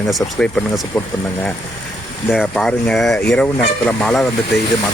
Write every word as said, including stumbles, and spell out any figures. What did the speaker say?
Subscribe பண்ணுங்கள், support பண்ணுங்கள். இந்த பாருங்கள், இரவு நேரத்தில் மழை வந்து பெய்யுது.